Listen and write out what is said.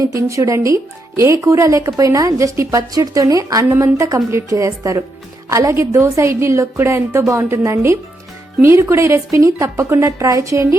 తిని చూడండి. ఏ కూర లేకపోయినా జస్ట్ ఈ పచ్చడితోనే అన్నమంతా కంప్లీట్ చేస్తారు. అలాగే దోశ, ఇడ్లీలో కూడా ఎంతో బాగుంటుందండి. మీరు కూడా ఈ రెసిపీని తప్పకుండా ట్రై చేయండి.